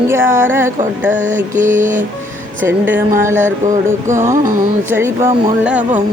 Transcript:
சிங்கார கொட்டகைக்கு cent மலர் கொடுக்கும் செழிப்பமுள்ள.